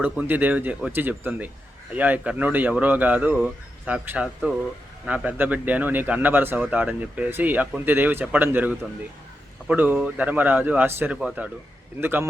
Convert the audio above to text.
ఇప్పుడు కుంతీదేవి వచ్చి చెప్తుంది, అయ్యా ఈ కర్ణుడు ఎవరో కాదు, సాక్షాత్తు నా పెద్ద బిడ్డను నీకు అన్నవరస అవుతాడని చెప్పేసి ఆ కుంతీదేవి చెప్పడం జరుగుతుంది. అప్పుడు ధర్మరాజు ఆశ్చర్యపోతాడు. ఎందుకమ్మా?